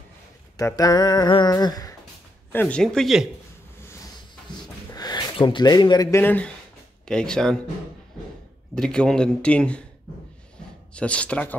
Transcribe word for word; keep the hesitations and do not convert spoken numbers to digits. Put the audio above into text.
Tata! Een verzinkputje. Komt het leidingwerk binnen. Kijk eens aan. drie keer honderdtien. Staat strak.